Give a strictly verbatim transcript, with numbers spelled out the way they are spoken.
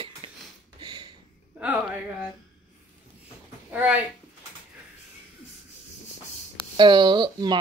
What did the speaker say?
Oh my god. All right. Oh my.